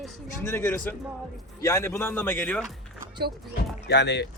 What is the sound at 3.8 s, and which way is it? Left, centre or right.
Speech, left.